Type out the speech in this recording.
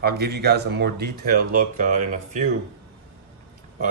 I'll give you guys a more detailed look in a few.